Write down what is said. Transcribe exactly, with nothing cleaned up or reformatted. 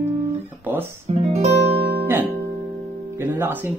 Tapos, yan. Ganun lang kasimple.